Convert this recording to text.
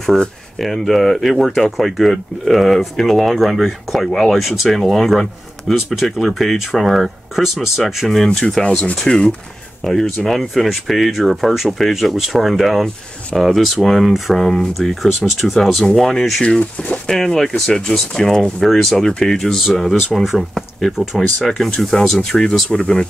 And it worked out quite good in the long run, quite well, I should say, in the long run. This particular page from our Christmas section in 2002. Here's an unfinished page or a partial page that was torn down. This one from the Christmas 2001 issue. And like I said, just, you know, various other pages. This one from April 22nd, 2003. This would have been a